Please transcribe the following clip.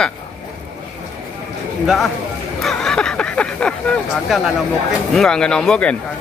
Enggak ah. Kagak, nggak nombokin. Enggak nombokin.